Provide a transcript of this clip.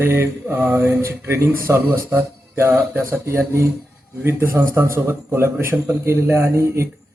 यांची ट्रेनिंग चालू असतात. त्यासाठी यांनी विविध संस्थांसोबत कोलॅबरेशन पण केलेलं आहे आणि एक.